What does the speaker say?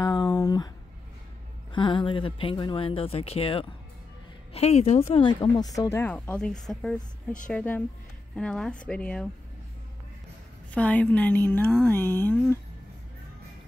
Look at the penguin one. Those are cute. Hey, those are like almost sold out. All these slippers, I shared them in the last video. $5.99.